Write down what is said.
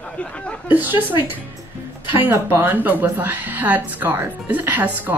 It's just like tying a bun but with a headscarf. Is it headscarf?